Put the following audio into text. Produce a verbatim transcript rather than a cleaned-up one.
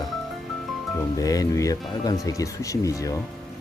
요 맨 위에 빨간색이 수심이죠.